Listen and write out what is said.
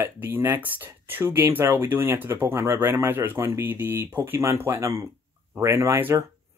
The next two games that I will be doing after the Pokemon Red Randomizer is going to be the Pokemon Platinum Randomizer.